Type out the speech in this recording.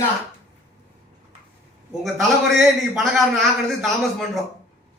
உங்க தலைமுறையே இன்னைக்கு பணக்காரன் ஆக்குனது தாமஸ் மன்றோ.